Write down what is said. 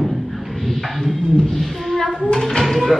Una cuccia.